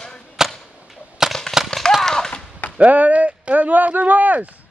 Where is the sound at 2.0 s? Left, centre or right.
Centre.